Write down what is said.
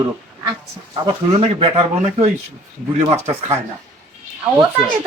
আচ্ছা। আবার শুনলো নাকি বেটার বউ নাকি ওই বুড়ি মাছ টাছ খায় না। ও তাহলে।